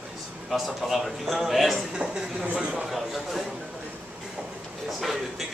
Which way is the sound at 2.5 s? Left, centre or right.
Centre.